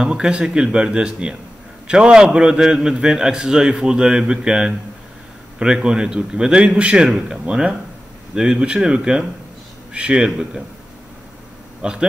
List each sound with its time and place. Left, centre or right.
0.0 s a man's voice: centre
11.8 s a man's voice: centre